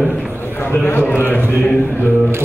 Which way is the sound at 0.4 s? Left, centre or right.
Left.